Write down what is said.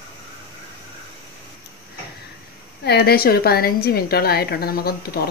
ഏകദേശം ഒരു 15 മിനിറ്റോളം ആയിട്ടുണ്ട്. നമുക്കൊന്ന് തുറന്ന്.